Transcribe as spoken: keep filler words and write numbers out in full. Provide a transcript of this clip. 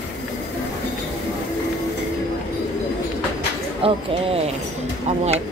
Okay, I'm like